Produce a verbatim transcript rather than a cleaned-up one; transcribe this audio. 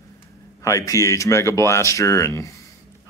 High P H Mega Blaster and